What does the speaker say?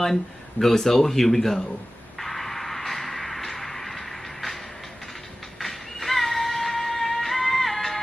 Go, so here we go.